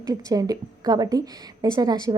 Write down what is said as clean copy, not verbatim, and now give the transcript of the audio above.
Click చేయండి. కాబట్టి మేషరాశి.